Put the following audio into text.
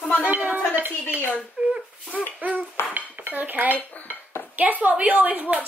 Come on, I'm gonna turn the TV on. Okay. Guess what we always watch?